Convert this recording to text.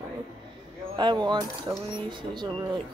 I want some of these. These are really